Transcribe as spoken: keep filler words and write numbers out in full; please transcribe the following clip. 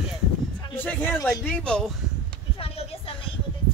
You shake hands like Debo. You trying to go get something to eat with this?